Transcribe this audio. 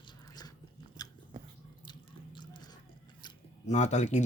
না তাহলে কি?